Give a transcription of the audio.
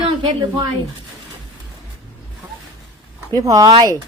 น้องเพชรหรือพลอย พี่พลอย